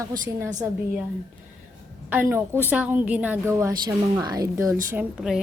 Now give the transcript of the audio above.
Ako sinasabihan. Ano, kusa akong ginagawa siya, mga idol. Syempre,